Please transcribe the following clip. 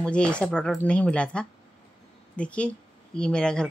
मुझे ऐसा प्रोडक्ट नहीं मिला था। देखिए ये मेरा घर।